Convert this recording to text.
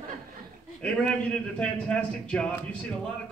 Abraham, you did a fantastic job. You've seen a lot of